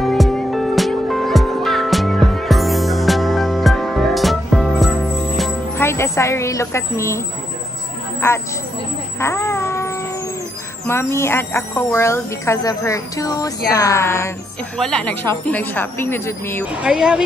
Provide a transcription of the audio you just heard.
Hi, Desiree, look at me. Ach. Hi! Mommy at Aqua World because of her two sons. If wala, nag-shopping. Nag-shopping na jud me. Are you having